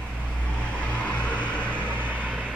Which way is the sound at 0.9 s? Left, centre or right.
Centre.